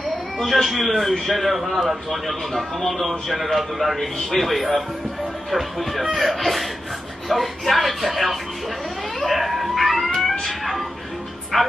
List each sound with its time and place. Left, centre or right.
0.7 s a man's voice: centre
9.2 s a sound: centre
10.4 s music: centre
11.5 s speech: centre